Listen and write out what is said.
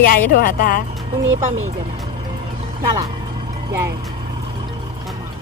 ยายจะโทรหาตา พรุ่งนี้ป้าเมย์จะมา น่าล่ะ ยาย ป้ามา